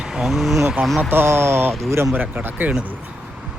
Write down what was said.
അങ്ങ് കണ്ണത്താ ദൂരം വരെ കിടക്കുകയാണിത്.